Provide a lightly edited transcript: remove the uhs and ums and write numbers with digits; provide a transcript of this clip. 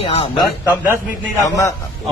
તમે 10 મિનિટ નહીં રાખો.